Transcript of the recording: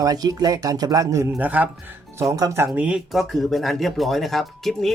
มาชิกและการชำระเงินนะครับสองคำสั่งนี้ก็คือเป็นอันเรียบร้อยนะครับ คลิปนี้